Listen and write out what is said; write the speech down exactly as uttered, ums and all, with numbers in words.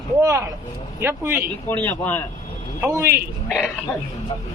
સોળ, એકવીસ, છવ્વીસ.